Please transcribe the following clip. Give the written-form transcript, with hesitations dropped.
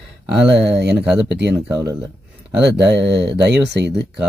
அதனால் எனக்கு அதை பற்றி எனக்கு கவலை இல்லை. அதை தயவு செய்து.